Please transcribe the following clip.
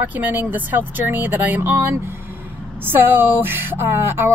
Documenting this health journey that I am on. So our